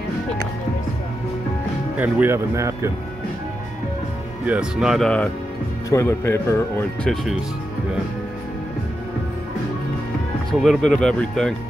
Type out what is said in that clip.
Napkin in the restaurant. And we have a napkin. Yes, not toilet paper or tissues. Yeah. It's a little bit of everything.